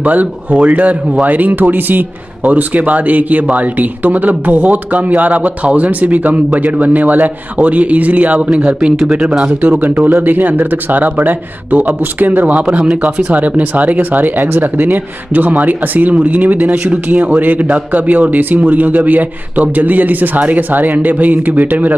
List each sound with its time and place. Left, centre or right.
0.0 s speech: right
8.4 s speech: right
9.4 s speech: right
9.8 s speech: right